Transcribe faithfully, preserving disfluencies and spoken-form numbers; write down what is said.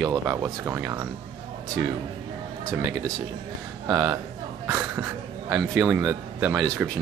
About what's going on to to make a decision. Uh, I'm feeling that, that my description.